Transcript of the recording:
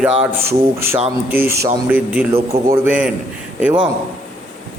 বিরাট সুখ, শান্তি, সমৃদ্ধি লক্ষ্য করবেন এবং।